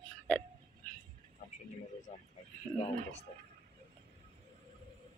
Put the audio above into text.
Tam się nie może zamknąć. Dostał.